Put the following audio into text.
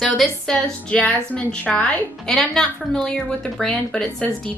So this says Jasmine Chai, and I'm not familiar with the brand, but it says.